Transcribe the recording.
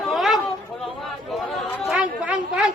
ฟังฟังฟัง